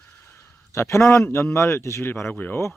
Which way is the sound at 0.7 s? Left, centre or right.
Left.